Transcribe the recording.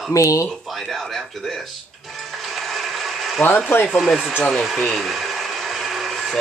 Me. We'll find out after this. Well, I'm playing for Mr. Johnny B.